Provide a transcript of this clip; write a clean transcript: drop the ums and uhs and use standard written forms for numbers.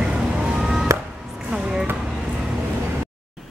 It's kind of weird.